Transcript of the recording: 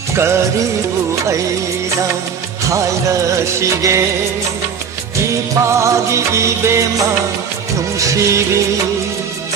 ꯀꯔꯤꯕꯨ ꯑꯩꯅ ꯍꯥꯏꯔꯁꯤꯒꯦ ꯏꯄꯥꯒꯤ ꯏꯕꯦꯝꯃ ꯅꯨꯡꯁꯤꯕꯤ।